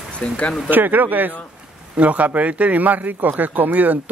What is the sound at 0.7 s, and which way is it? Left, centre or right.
Speech, right.